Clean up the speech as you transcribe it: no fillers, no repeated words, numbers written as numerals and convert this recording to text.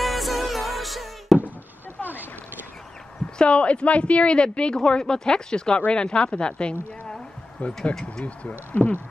So it's my theory that big horse, well, Tex just got right on top of that thing. Yeah. Well, Tex is used to it.